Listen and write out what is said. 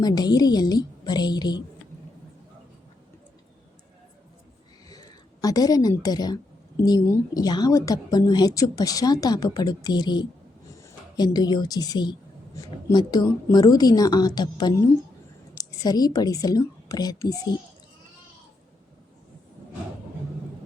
ಡೈರಿಯಲ್ಲಿ ಬರೆಯಿರಿ. ಅದರ ನಂತರ ನೀವು ಯಾವ ತಪ್ಪನ್ನು ಹೆಚ್ಚು ಪಶ್ಚಾತ್ತಾಪ ಪಡುತ್ತೀರಿ ಎಂದು ಯೋಚಿಸಿ ಮತ್ತು ಮರುದಿನ ಆ ತಪ್ಪನ್ನು ಸರಿಪಡಿಸಲು ಪ್ರಯತ್ನಿಸಿ.